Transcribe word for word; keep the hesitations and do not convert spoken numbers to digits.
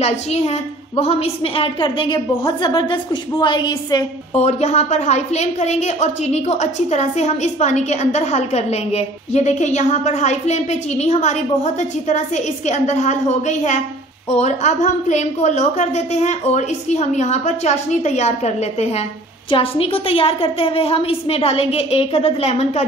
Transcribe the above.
इलायची हैं वो हम इसमें ऐड कर देंगे, बहुत ज़बरदस्त खुशबू आएगी इससे। और यहाँ पर हाई फ्लेम करेंगे और चीनी को अच्छी तरह से हम इस पानी के अंदर हल कर लेंगे। ये देखिए यहाँ पर हाई फ्लेम पे चीनी हमारी बहुत अच्छी तरह से इसके अंदर हल हो गई है। और अब हम फ्लेम को लो कर देते हैं और इसकी हम यहाँ पर चाशनी तैयार कर लेते हैं। चाशनी को तैयार करते हुए हम इसमें डालेंगे एक अदद लेमन का।